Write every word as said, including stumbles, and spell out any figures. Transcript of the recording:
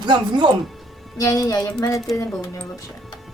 Прям в ньому. Ні-ні-ні, в мене ти не був у ньому взагалі.